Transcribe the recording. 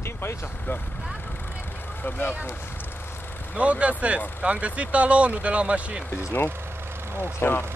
Timp aici? Da. Abia acum. Nu o găsesc, am găsit talonul de la mașină. Ai zis, nu? Nu chiar.